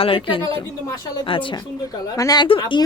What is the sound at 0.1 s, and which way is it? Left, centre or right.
Speech, left.